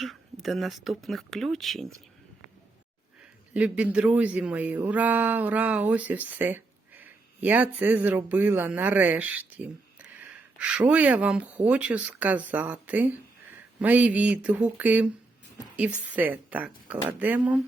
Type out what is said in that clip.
До наступних включень. Любі друзі мої, ура, ура, ось і все. Я це зробила нарешті. Що я вам хочу сказати? Мої відгуки і все так кладемо.